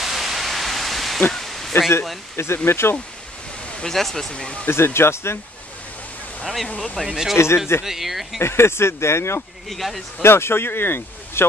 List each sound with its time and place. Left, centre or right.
0.0 s pink noise: centre
1.3 s a sound: centre
2.3 s speech: left
3.8 s speech: centre
4.3 s speech: left
4.6 s speech: left
6.4 s speech: centre
7.0 s speech: left
7.3 s speech: left
7.8 s speech: centre
8.4 s speech: left
9.7 s speech: centre
10.2 s speech: left